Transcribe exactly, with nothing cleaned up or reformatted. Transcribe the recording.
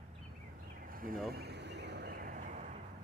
You know.